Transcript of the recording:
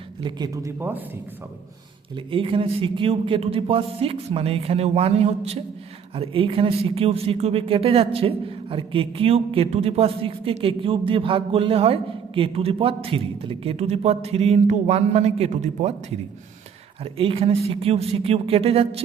তাহলে k to the power six হবে। তাহলে এইখানে c cube k to the power six মানে এইখানে ওয়ানই হচ্ছে, আর এইখানে C cube C কিউবে কেটে যাচ্ছে, আর k cube k to the power সিক্সকে K cube দিয়ে ভাগ করলে হয় k to the power three। তাহলে k to the power three into one মানে k to the power three। আর এইখানে C cube C cube কেটে যাচ্ছে।